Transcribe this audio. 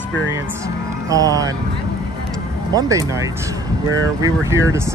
Experience on Monday night, where we were here to